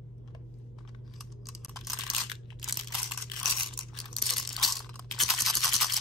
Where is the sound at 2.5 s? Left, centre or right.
Centre.